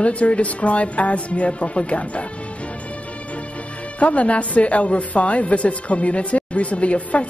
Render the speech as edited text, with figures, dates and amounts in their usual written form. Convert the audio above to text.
Military described as mere propaganda. Governor Nasir El-Rufai visits communities recently affected.